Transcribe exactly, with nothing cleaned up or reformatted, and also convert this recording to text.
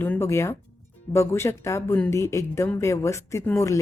बघूया. बघू शकता, बुंदी एकदम व्यवस्थित मुरली.